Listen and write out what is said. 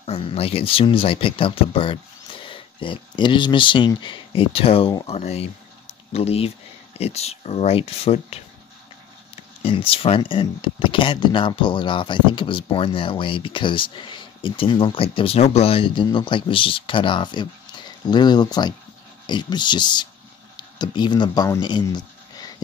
Like as soon as I picked up the bird, that it is missing a toe on, I believe, its right foot in its front, and the cat did not pull it off. I think it was born that way because it didn't look like there was no blood. It didn't look like it was just cut off. It literally looked like it was just even the bone in.